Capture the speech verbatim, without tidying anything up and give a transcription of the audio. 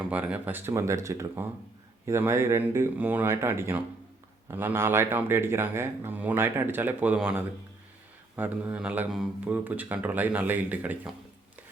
பாருங்கள், ஃபஸ்ட்டு மருந்து அடிச்சிட்ருக்கோம். இதை மாதிரி ரெண்டு மூணு ஐட்டம் அடிக்கணும். அதெல்லாம் நாலு ஐட்டம் அப்படி அடிக்கிறாங்க. நம்ம மூணு ஐட்டம் அடித்தாலே போதுமானது. மருந்து நல்லா புழு பூச்சி கண்ட்ரோல் ஆகி நல்ல ஈல்டு கிடைக்கும்.